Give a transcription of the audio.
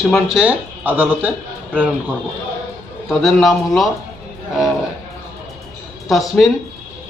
Remand চেয়ে আদালতে প্রেরণ করব। তাদের নাম হলো তাসমিন।